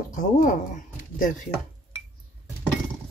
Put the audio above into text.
قهوة دافيه.